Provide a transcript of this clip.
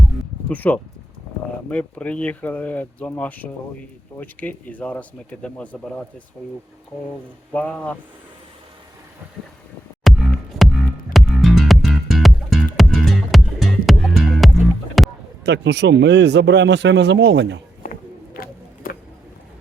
Ну що, ми приїхали до нашої точки і зараз ми підемо забирати свою ковбасу. Так, ну що, ми забираємо своє замовлення.